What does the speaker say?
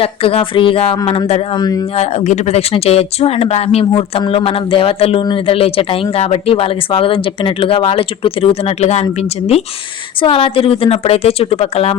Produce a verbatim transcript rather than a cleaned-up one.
చక్కగా ఫ్రీగా మనం గిరి ప్రదక్షిణ చేయొచ్చు. అండ్ బ్రాహ్మీ ముహూర్తంలో మనం దేవతలు నిద్రలేచే టైం కాబట్టి వాళ్ళకి స్వాగతం చెప్పినట్లుగా, వాళ్ళ చుట్టూ తిరుగుతున్నట్లుగా అనిపించింది. సో అలా తిరుగుతున్నప్పుడైతే చుట్టుపక్కల.